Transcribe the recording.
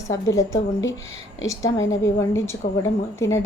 సభ్యులతో ఉండి ఇష్టమైనవి వండించుకోవడము, తినడం.